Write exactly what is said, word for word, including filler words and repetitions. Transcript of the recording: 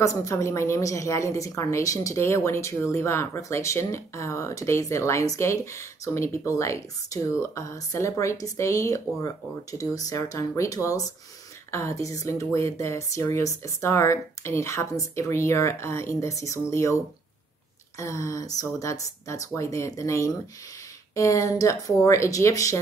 Cosmic family, my name is Leal in this incarnation. Today I wanted to leave a reflection. Uh, today is the Lion's Gate. So many people like to uh, celebrate this day or, or to do certain rituals. Uh, this is linked with the Sirius star, and it happens every year uh, in the season Leo. Uh, so that's, that's why the, the name. And for Egyptians,